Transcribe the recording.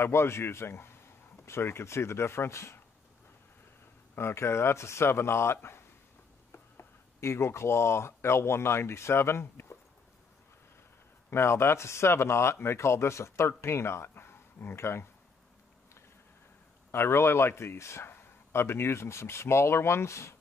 I was using, so you can see the difference. Okay, that's a 7/0 EagleClaw L197. Now that's a 7/0, and they call this a 13/0. Okay. I really like these. I've been using some smaller ones.